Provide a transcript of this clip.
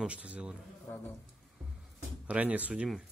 Что сделали? Продал. Ранее судимый?